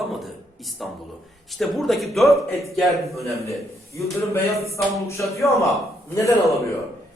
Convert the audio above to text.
Alamadı İstanbul'u. İşte buradaki dört etken önemli. Yıldırım Beyazıt İstanbul'u kuşatıyor ama neden alamıyor?